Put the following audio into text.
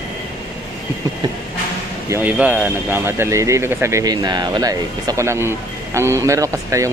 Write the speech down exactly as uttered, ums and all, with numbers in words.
Yung iba nagmamadali. Hindi ibig sabihin na wala eh. Gusto ko lang, ang meron kasi tayong